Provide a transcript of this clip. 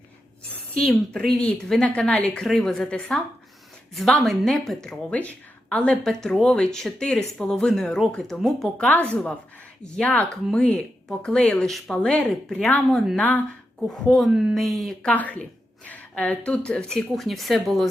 Всім привіт! Ви на каналі Криво Затесав. З вами не Петрович, але Петрович 4,5 роки тому показував, як ми поклеїли шпалери прямо на кухонній кахлі. Тут в цій кухні все було.